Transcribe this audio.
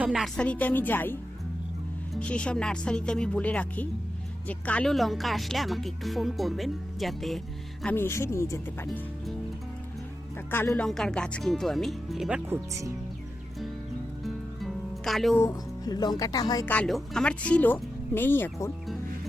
সব নার্সারিতে আমি যাই, সেই সব নার্সারিতে আমি বলে রাখি যে কালো লঙ্কা আসলে আমাকে একটু ফোন করবেন, যাতে আমি এসে নিয়ে যেতে পারি। তা কালো লঙ্কার গাছ কিন্তু আমি এবার খুঁজছি। কালো লঙ্কাটা হয় কালো, আমার ছিল, নেই এখন।